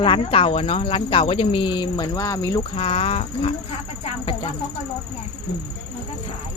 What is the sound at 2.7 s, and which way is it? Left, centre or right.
Speech, left.